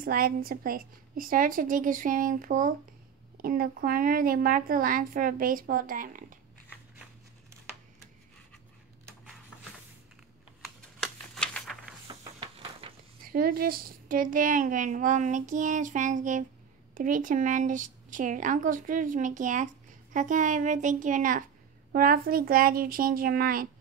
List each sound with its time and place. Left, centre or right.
0.0 s a woman's voice: right
10.6 s typewriter: centre
12.1 s music: right
13.3 s a woman's voice: right